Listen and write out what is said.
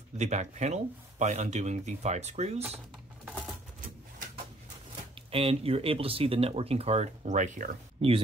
The back panel by undoing the 5 screws. And you're able to see the networking card right here. Using